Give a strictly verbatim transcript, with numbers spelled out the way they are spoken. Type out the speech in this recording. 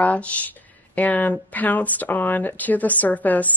Brush and pounced on to the surface.